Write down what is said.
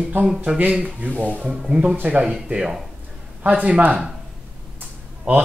공통적인 공동체가 있대요. 하지만 a